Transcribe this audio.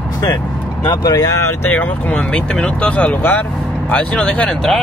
No, pero ya ahorita llegamos como en 20 minutos al lugar. A ver si nos dejan entrar.